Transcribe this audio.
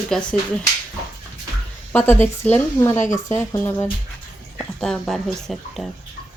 গাছে যে পাতা দেখছিলেন মারা গেছে, এখন আবার পাতা বার হয়েছে একটা।